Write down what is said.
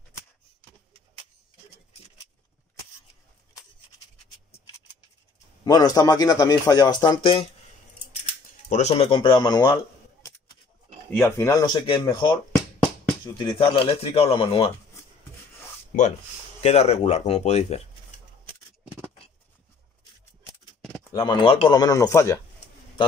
Bueno, esta máquina también falla bastante. Por eso me compré la manual. Y al final no sé qué es mejor, si utilizar la eléctrica o la manual. Bueno, queda regular, como podéis ver. La manual por lo menos no falla.